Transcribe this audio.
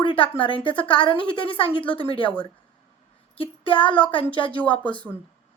उडी टाकणार आहे. आणि त्याचं कारणही त्यांनी सांगितलं होतं मीडियावर की त्या लोकांच्या जीवापासून.